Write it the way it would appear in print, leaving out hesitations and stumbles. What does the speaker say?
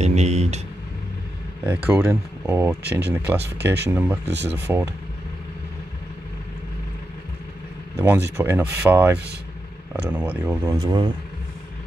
They need coding or changing the classification number, because this is a Ford. The ones he's put in are fives. I don't know what the old ones were.